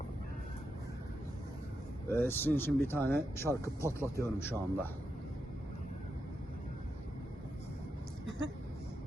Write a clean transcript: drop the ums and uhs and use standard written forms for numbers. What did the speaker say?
Sizin için bir tane şarkı patlatıyorum şu anda.